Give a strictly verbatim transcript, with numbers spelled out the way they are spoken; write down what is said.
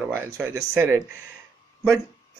A while, so I just said it. But